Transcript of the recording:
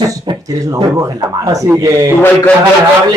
Tienes una Urborg en la mano. Así que Igual agradable.